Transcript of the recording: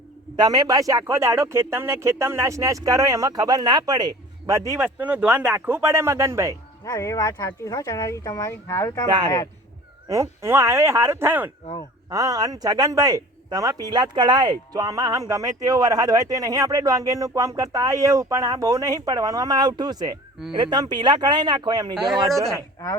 તમે બસ આખો દાડો ખેતમ ને ખેતમ નાશ નાશ કરો, એમાં ખબર ના પડે. બધી વસ્તુનું ધ્યાન રાખવું પડે મગનભાઈ. ના, એ વાત સાચી હો ચણાજી તમારી. સારું તમે તારે. આયા. હું આવ્યો એ સારું થયું ને. હઉ. હા, અને છગનભાઈ, તમે પીલા જ કઢાય. ચોમા આમ ગમે તેવો વરસાદ હોય તે નહીં આપણે ડોંગેરનું કામ કરતા આ એવું, પણ આ બહુ નહીં પડવાનું, આમાં આવઠું છે એટલે તમે પીલા કઢાઈ નાખો એમની જોડે, વાંધો નહીં. હા.